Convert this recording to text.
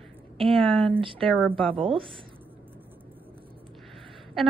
And there were bubbles. And